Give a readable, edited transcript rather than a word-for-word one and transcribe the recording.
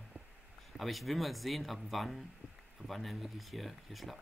Aber ich will mal sehen, ab wann er wirklich hier schlapp.